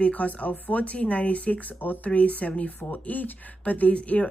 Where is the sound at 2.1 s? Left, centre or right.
Left.